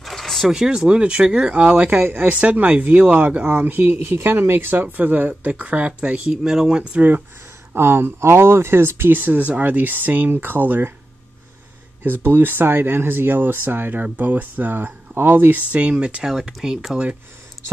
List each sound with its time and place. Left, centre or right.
0.0 s vehicle: centre
0.5 s speech: centre; by 4.8 s right
4.9 s speech: right
6.3 s speech: centre
7.0 s speech: right
7.7 s speech: right
12.0 s speech: right
16.3 s speech: centre